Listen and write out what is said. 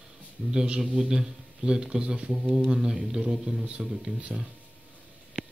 Де вже буде плитка зафугована і дороблено все до кінця.